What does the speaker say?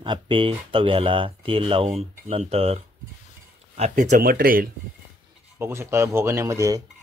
आप्पे तव्याला तेल लावून नंतर आप्पेचं मटेरियल बघू शकता भोगण्यामध्ये.